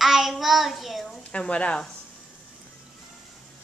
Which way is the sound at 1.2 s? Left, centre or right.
Left.